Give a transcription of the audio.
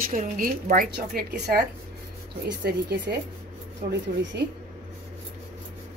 करूँगी white chocolate के साथ, तो इस तरीके से थोड़ी थोड़ी सी।